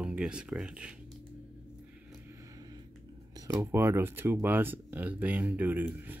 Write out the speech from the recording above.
Don't get scratched. So far, those two bots has been doo-doos.